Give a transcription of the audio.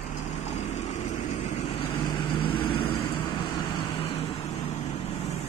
(no speech)